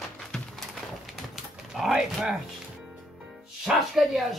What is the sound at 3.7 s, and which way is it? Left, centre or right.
Speech, centre.